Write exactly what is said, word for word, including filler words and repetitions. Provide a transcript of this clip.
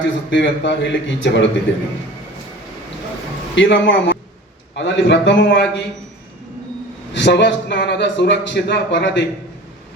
ಆಚರಿಸುತ್ತೇವೆ ಅಂತ ಹೇಳಲಿಕ್ಕೆ ಇಚ್ಛೆ ಪಡುತ್ತಿದ್ದೇನೆ. ಈ ನಮ್ಮ ಮ- ಅದರಲ್ಲಿ ಪ್ರಥಮವಾಗಿ ಶವಸ್ನಾನದ ಸುರಕ್ಷಿತ ಪರದೆ.